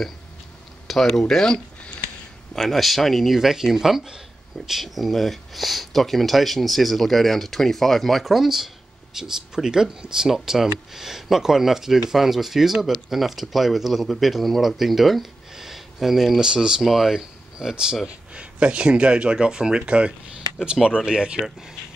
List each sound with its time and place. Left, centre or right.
0.8 s speech: centre